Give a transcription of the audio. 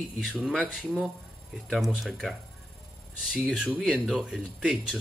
Hizo un máximo, estamos acá. Sigue subiendo, el techo.